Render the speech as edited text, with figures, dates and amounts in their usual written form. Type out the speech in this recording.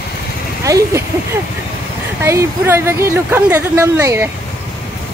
ꯑꯩ ꯏꯄꯨꯔꯣꯏꯕꯒꯤ ꯂꯨꯈꯝꯗꯗ ꯅꯝ ꯂꯩꯔꯦ꯫